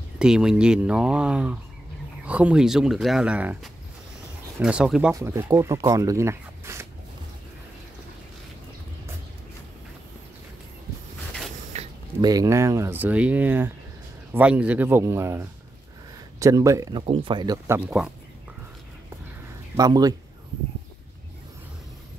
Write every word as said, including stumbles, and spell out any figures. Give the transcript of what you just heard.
Thì mình nhìn nó không hình dung được ra là, là sau khi bóc là cái cốt nó còn được như này. Bề ngang ở dưới vanh dưới cái vùng chân bệ nó cũng phải được tầm khoảng ba mươi.